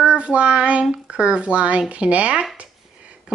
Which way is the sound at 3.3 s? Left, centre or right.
Right.